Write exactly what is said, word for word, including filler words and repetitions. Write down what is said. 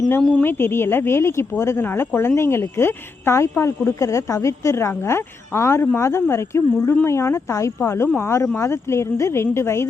இன்னமுமே தெரியலை. வேலைக்கு போகிறதுனால குழந்தைங்களுக்கு தாய்ப்பால் கொடுக்கறத தவிர்த்துடுறாங்க. ஆறு மாதம் வரைக்கும் முழுமையான தாய்ப்பாலும், ஆறு மாதத்துலேருந்து ரெண்டு வயது.